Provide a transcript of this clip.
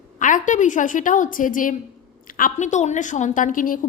আর একটা বিষয় সেটা হচ্ছে যে আপনি তো অন্যের সন্তানকে নিয়ে খুব